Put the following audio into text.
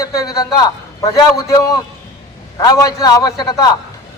చెప్పే విధంగా ప్రజా ఉద్యమం రావాల్సిన ఆవశ్యకత.